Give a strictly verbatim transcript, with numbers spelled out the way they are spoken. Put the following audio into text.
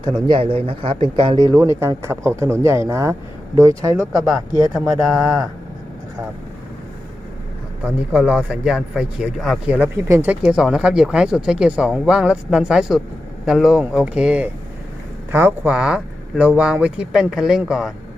ถนนใหญ่เลยนะครับ เป็นการเรียนรู้ในการขับออกถนนใหญ่นะ โดยใช้รถกระบะเกียร์ธรรมดานะครับ ตอนนี้ก็รอสัญญาณไฟเขียวอยู่อ้าวเขียวแล้วพี่เพนใช้เกียร์สองนะครับ เหยียบซ้ายสุดใช้เกียร์สองว่างแล้วดันซ้ายสุดดันลงโอเค เท้าขวาเราวางไว้ที่แป้นคันเร่งก่อน